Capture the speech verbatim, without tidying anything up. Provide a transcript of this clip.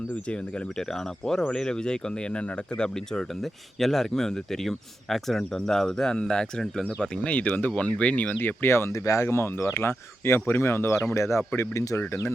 வந்து விஜய் வந்து கிளம்பிட்டார். ஆனால் போகிற வழியில் விஜய்க்கு வந்து என்ன நடக்குது அப்படின்னு சொல்லிட்டு வந்து எல்லாருக்குமே வந்து தெரியும். ஆக்சிடென்ட் வந்து ஆகுது. அந்த ஆக்சிடென்ட்ல வந்து பார்த்திங்கன்னா இது வந்து ஒன் வே, நீ வந்து எப்படியா வந்து வேகமாக வந்து வரலாம், ஏன் பொறுமையாக வந்து வர முடியாது அப்படி இப்படின்னு சொல்லிட்டு வந்து.